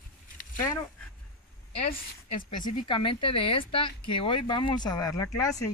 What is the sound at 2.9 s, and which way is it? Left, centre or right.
Speech, centre.